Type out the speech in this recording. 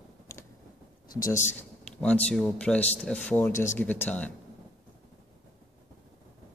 So just once you pressed F4, just give it time.